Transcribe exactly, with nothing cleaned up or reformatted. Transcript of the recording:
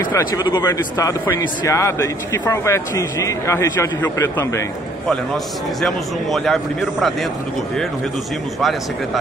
Administrativa do governo do estado foi iniciada e de que forma vai atingir a região de Rio Preto também? Olha, nós fizemos um olhar primeiro para dentro do governo, reduzimos várias secretarias.